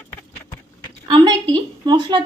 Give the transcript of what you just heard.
আমরা একটি মশলা।